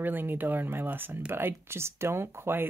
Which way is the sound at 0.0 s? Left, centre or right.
Right.